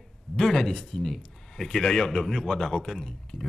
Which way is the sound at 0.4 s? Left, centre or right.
Centre.